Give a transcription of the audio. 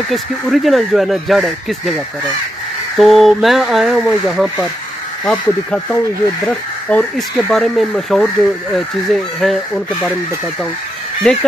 कि इसकी ओरिजिनल जो है ना जड़ है किस जगह पर है। तो मैं आया हूँ यहाँ पर, आपको दिखाता हूँ ये दरख्त और इसके बारे में मशहूर जो चीज़ें हैं उनके बारे में बताता हूँ। लेकिन।